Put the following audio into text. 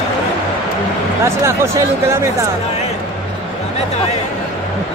Dásela a Joselu, que la meta. La meta.